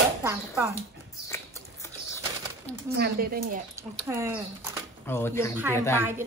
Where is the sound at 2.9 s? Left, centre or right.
Right.